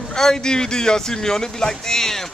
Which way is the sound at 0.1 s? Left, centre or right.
Centre.